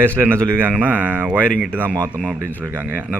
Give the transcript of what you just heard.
என்ன சொல்லியிருக்காங்கன்னா, ஒயரிங் இட்டு தான் மாற்றணும் அப்படின்னு சொல்லியிருக்காங்க. ஏன்னா